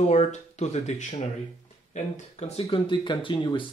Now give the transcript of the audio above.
Word to the dictionary and consequently continue with.